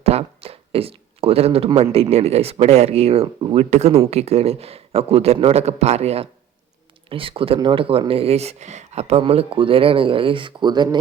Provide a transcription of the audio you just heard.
Guys, കുതിര എന്നിട്ട് മണ്ടി തന്നെയാണ് ഗൈസ്. ഇവിടെ ഇറങ്ങി വീട്ടിലേക്ക് നോക്കിക്കാണ്. ആ കുതിരനോടൊക്കെ പറയാ ഗൈസ്, കുതിരനോടൊക്കെ പറഞ്ഞു ഗൈസ്. അപ്പം നമ്മൾ കുതിരയാണ് ഗൈസ്, കുതിരനെ.